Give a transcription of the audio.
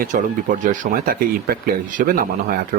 চরম বিপর্যয়ের সময় তাকে ইম্প্যাক্ট প্লেয়ার হিসেবে নামানো হয়। 18।